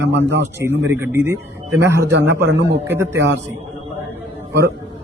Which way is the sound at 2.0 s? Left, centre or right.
Right.